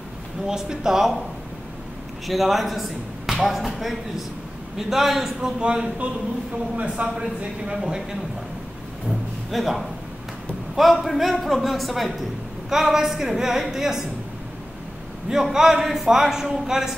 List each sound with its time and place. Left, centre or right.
0.5 s a man's voice: centre
2.2 s a man's voice: centre
5.6 s a man's voice: right
9.5 s a man's voice: centre
15.5 s a man's voice: centre